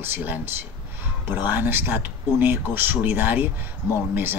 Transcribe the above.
Silenci, però han estat un eco solidari molt més.